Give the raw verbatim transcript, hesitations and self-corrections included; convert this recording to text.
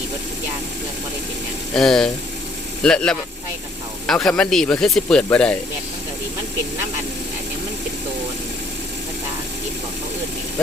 เบิดทุกอย่างเครื่องบ่ได้เป็นหยัง เออ แล้วแล้ว ไฟกับเขา เอาคำมันดีมันคือสิเปิดบ่ได้ แบตมันก็ดีมันเป็นน้ำอันอันนี้มันเป็นโตนภาษาอังกฤษบอกเขาเอื้อนไหม